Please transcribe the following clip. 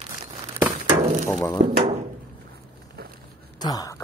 Оба-на. Так.